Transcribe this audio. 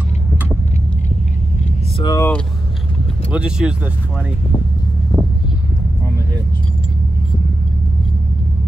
So we'll just use this 20 on the hitch.